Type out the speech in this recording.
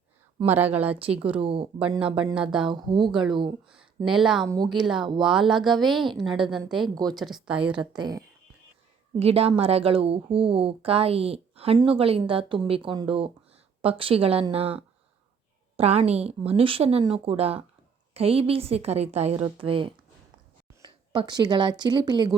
ಮರಗಳ ಚಿಗುರು, ಬಣ್ಣ ಬಣ್ಣದ ಹೂಗಳು, ನೆಲ ಮುಗಿಲ ವಾಲಗವೇ ನಡೆದಂತೆ ಗೋಚರಿಸ್ತಾ ಇರುತ್ತೆ. ಗಿಡ ಮರಗಳು ಹೂವು, ಕಾಯಿ, ಹಣ್ಣುಗಳಿಂದ ತುಂಬಿಕೊಂಡು ಪಕ್ಷಿಗಳನ್ನು, ಪ್ರಾಣಿ ಮನುಷ್ಯನನ್ನು ಕೂಡ ಕೈ ಬೀಸಿ ಕರೀತಾ ಇರುತ್ತವೆ. ಪಕ್ಷಿಗಳ ಚಿಲಿಪಿಲಿ.